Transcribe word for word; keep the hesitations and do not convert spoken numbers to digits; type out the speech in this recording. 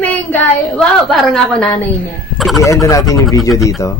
Menggay. Wow, parang ako nanay niya. I-end na natin yung video dito.